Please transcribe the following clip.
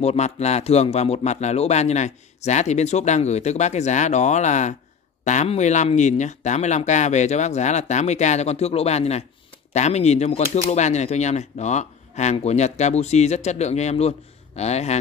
Một mặt là thường và một mặt là lỗ ban như này. Giá thì bên shop đang gửi tới các bác cái giá đó là 85.000 nhá, 85k về cho bác giá là 80k cho con thước lỗ ban như này. 80.000 cho một con thước lỗ ban như này thôi anh em này. Đó, hàng của Nhật Kabushi rất chất lượng cho em luôn. Đấy, hàng.